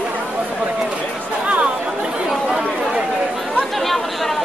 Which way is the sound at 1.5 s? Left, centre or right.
Right.